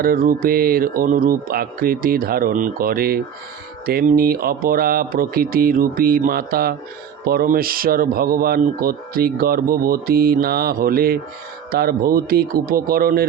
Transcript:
রূপের অনুরূপ আকৃতি ধারণ করে, তেমনি অপরা প্রকৃতি রূপী মাতা পরমেশ্বর ভগবান কর্তৃক গর্ভবতী না হলে তার ভৌতিক উপকরণের।